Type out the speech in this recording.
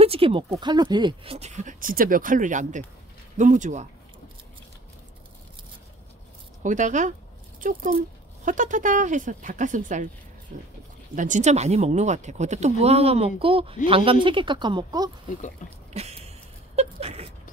솔직히 먹고 칼로리 진짜 몇 칼로리 안 돼. 너무 좋아. 거기다가 조금 헛헛하다 해서 닭가슴살 난 진짜 많이 먹는 것 같아. 거기다 또 무화과 먹고 단감 3개 깎아 먹고. 이거.